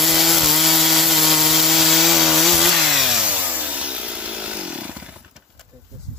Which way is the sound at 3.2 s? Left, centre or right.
Right.